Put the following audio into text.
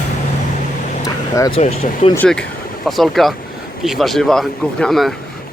Co jeszcze? Tuńczyk, fasolka, jakieś warzywa gówniane.